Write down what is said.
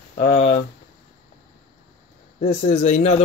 This is another